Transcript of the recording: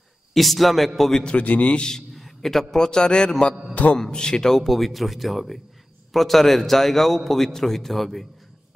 ইসলাম এক পবিত্র জিনিস, এটা প্রচারের মাধ্যম, সেটাও পবিত্র হইতে হবে, প্রচারের জায়গাও পবিত্র হইতে হবে।